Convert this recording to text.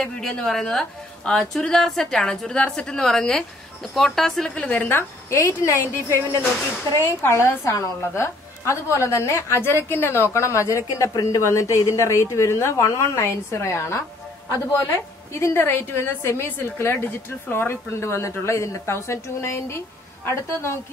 Video എന്ന് പറയുന്നത് churidar set ആണ്. ചുരിദാർ സെറ്റ് എന്ന് പറഞ്ഞ് കോട്ടാ സിൽക്കിൽ വരുന്ന 895-ന്റെ നോക്കി ഇത്രയും കളേഴ്സ് ആണുള്ളത്. അതുപോലെ തന്നെ അജരക്കിന്റെ നോക്കണം. അജരക്കിന്റെ പ്രിന്റ് വന്നിട്ട് ഇതിന്റെ റേറ്റ് വരുന്നത് 1190 ആണ്. അതുപോലെ ഇതിന്റെ റേറ്റ് വരുന്ന സെമി സിൽക്കില് digital floral print വന്നിട്ടുള്ള ഇതിന്റെ 1290. അടുത്ത നോക്കി.